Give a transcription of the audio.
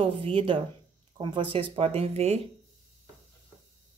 Resolvida, como vocês podem ver.